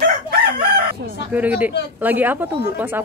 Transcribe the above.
Tapi udah gede. Lagi apa tuh, Bu? Pas apa?